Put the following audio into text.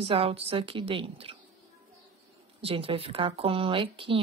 Altos aqui dentro. A gente vai ficar com um lequinho.